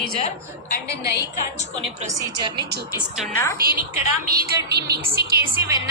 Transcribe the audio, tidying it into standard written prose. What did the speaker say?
And నెయ్యి కాంచుకునే ప్రొసీజర్ని చూపిస్తున్నా. నేను ఇక్కడ మీగడ్ని మిక్సీకేసి వెన్న.